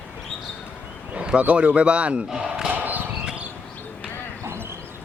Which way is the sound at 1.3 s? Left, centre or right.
Right.